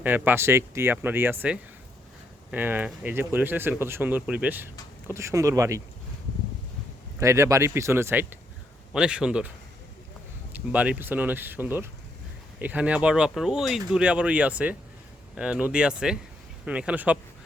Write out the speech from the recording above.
পাশে একটি আপনার ই আছে। এই যে পরিবেশ দেখছেন, কত সুন্দর পরিবেশ, কত সুন্দর বাড়ি। এটা বাড়ির পিছনের সাইড অনেক সুন্দর, বাড়ির পিছনে অনেক সুন্দর। এখানে আবারও আপনার ওই দূরে আবারও ই আছে, নদী আছে। এখানে সব।